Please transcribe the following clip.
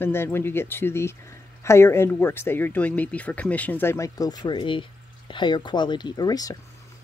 And then when you get to the higher end works that you're doing, maybe for commissions, I might go for a higher quality eraser.